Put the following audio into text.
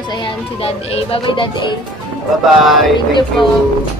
Ayan, si Daddy A. Bye-bye, Daddy A. Bye-bye. Thank you.